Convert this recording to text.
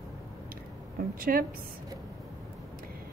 of chips.